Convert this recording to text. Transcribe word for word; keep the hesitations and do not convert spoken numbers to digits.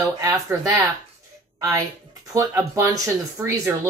After that, I put a bunch in the freezer.